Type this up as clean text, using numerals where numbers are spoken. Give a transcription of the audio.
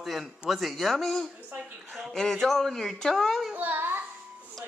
And was it yummy? Looks like you killed And it's all in your tongue? What?